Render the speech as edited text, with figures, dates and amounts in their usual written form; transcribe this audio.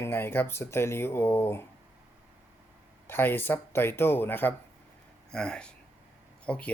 ไงครับสเตอริโอ ไทยซับไตเติลนะครับ เขาเขียน